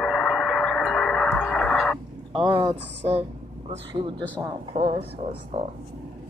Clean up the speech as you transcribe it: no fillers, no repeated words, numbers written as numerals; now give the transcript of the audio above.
I don't know what to say. Those people just want to curse or stuff.